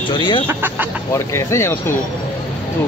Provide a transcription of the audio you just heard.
Fechorías, porque enséñanos tu.